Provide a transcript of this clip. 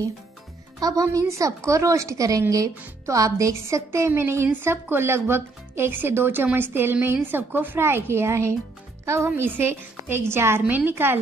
अब हम इन सबको रोस्ट करेंगे। तो आप देख सकते हैं मैंने इन सबको लगभग 1 से 2 चम्मच तेल में इन सबको फ्राई किया है। अब हम इसे एक जार में निकाल।